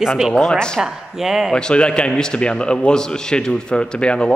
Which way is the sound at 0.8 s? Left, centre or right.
Centre.